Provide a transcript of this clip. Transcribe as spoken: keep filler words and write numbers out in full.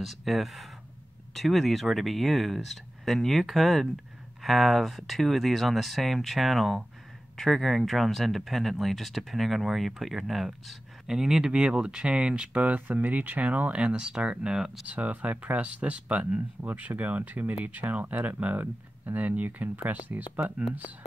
If two of these were to be used, then you could have two of these on the same channel triggering drums independently, just depending on where you put your notes. And you need to be able to change both the MIDI channel and the start notes. So if I press this button, which will go into MIDI channel edit mode, and then you can press these buttons.